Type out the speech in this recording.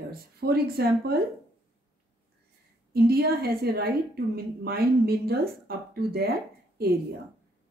For example, India has a right to mine minerals up to that area.